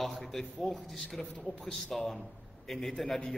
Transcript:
Dag het hy volgens die skrifte opgestaan en het hy na die